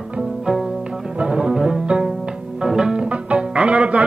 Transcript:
An ga ra.